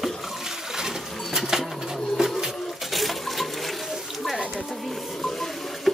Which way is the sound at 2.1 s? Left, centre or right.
Centre.